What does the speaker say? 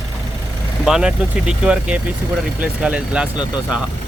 Bonnet నుంచి dicky వరకు ఏ piece కూడా రిప్లేస్ కాలేదు గ్లాసులతో సహా.